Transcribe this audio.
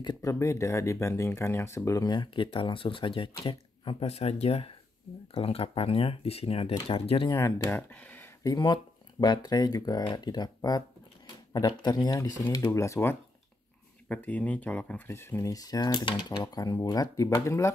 Sedikit berbeda dibandingkan yang sebelumnya. Kita langsung saja cek apa saja kelengkapannya. Di sini ada chargernya, ada remote, baterai juga didapat, adapternya di sini 12 watt. Seperti ini colokan versi Indonesia dengan colokan bulat. Di bagian belakang.